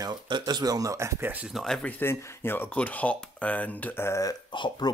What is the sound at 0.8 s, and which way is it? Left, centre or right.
Speech, right.